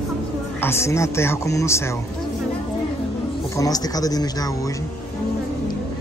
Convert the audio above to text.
Assim na terra como no céu. O pão nosso de cada dia nos dá hoje.